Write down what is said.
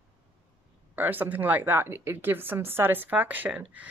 Or something like that. It gives some satisfaction.